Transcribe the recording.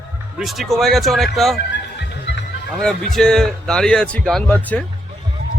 বৃষ্টি কমে গেছে অনেকটা, আমরা বিচে দাঁড়িয়ে আছি, গান বাজছে।